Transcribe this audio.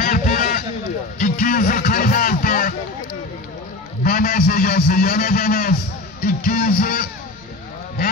Partiya 246 Damas egasi yana Damas 200.